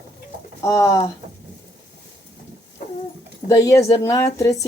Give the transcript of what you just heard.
А дає зерна 30.